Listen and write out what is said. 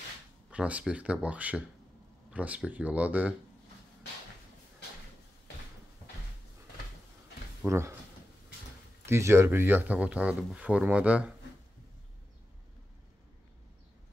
Prospektə baxışı prospekt yoladır. Bura digər bir yataq otağıdır bu formada.